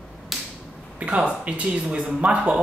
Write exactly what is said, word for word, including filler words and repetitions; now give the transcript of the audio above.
Because it is with multiple.